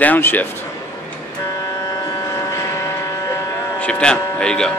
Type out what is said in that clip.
Downshift. Shift down. There you go.